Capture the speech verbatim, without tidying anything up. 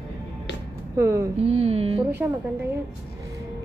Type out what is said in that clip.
Hmm. Mm. Puro siya maganda yan.